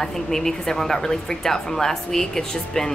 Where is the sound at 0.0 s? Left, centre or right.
Centre.